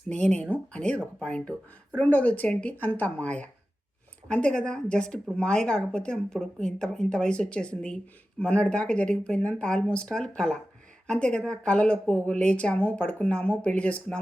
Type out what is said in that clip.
నేనేను అనేది ఒక పాయింట్. రెండోది వచ్చేంటి, అంత మాయ. అంతే కదా. జస్ట్ ఇప్పుడు మాయ కాకపోతే ఇప్పుడు ఇంత ఇంత వయసు వచ్చేసింది, మొన్నటిదాకా జరిగిపోయిందంత ఆల్మోస్ట్ ఆల్ కళ. అంతే కదా. కళలో లేచాము, పడుకున్నాము, పెళ్లి చేసుకున్నాము.